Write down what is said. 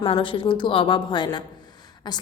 মানুষের কিন্তু অভাব হয় না।